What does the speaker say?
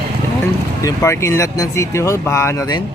Yan, yung parking lot ng City Hall, baha na rin.